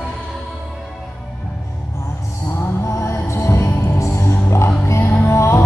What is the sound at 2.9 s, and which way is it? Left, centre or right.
Music, left.